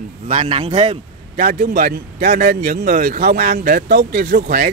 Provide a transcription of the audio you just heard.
Và nặng thêm cho chứng bệnh. Cho nên những người không ăn để tốt cho sức khỏe.